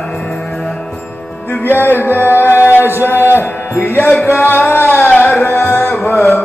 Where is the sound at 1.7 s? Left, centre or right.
Left.